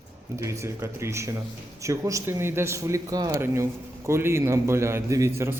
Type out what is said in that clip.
Дивіться, яка тріщина. Чого ж ти не йдеш в лікарню? Коліна болять. Дивіться,